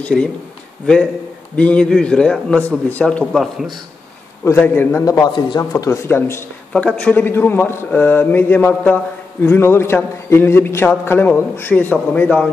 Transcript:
Göstereyim ve 1700 liraya nasıl bilgisayar toplarsınız? Özelliklerinden de bahsedeceğim. Faturası gelmiş. Fakat şöyle bir durum var. MediaMarkt'ta ürün alırken elinize bir kağıt kalem alın. Şu hesaplamayı daha önce